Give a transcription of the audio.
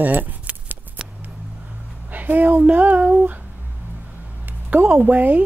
That. Hell no. Go away.